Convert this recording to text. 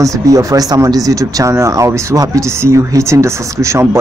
To be your first time on this YouTube channel, I'll be so happy to see you hitting the subscription button.